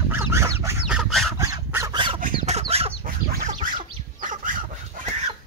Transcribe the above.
(no speech)